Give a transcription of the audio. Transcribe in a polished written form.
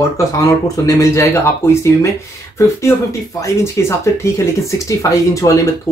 का sound output सुनने मिल जाएगा आपको इस टीवी में। 50 और 55 इंच के हिसाब से ठीक है, लेकिन 65 इंच वाले में।